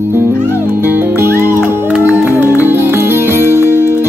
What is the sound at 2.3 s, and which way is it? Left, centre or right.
Music, right.